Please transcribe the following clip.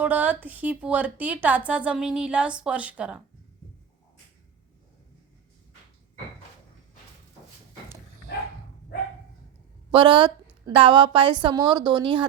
सोडत हिपवरती टाचा जमिनीला स्पर्श करा. परत डावा पाय समोर, दोन्ही हात.